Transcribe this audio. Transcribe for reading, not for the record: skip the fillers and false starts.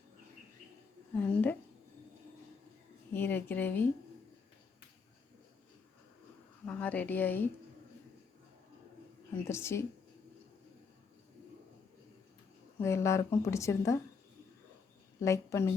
And ஈர gravy அழகாக ரெடியாகி வந்துருச்சு. உங்கள் எல்லாருக்கும் பிடிச்சிருந்தா லைக் பண்ணுங்கள்.